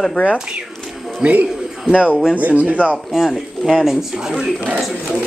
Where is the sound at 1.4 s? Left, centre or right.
Centre.